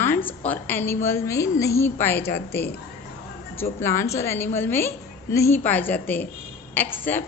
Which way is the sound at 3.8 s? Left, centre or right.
Centre.